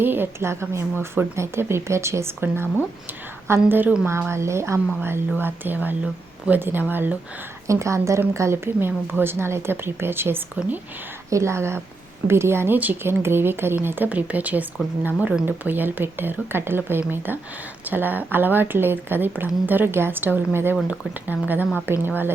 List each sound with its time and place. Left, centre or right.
0.0 s speech: right
3.7 s a woman's voice: right
4.3 s a woman's voice: right
7.7 s a woman's voice: right